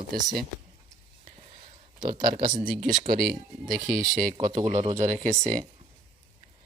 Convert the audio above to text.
বলতেছে। তো তার কাছে জিজ্ঞেস করি, দেখি সে কতগুলো রোজা রেখেছে।